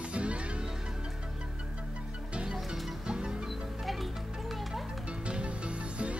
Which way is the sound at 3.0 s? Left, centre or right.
Right.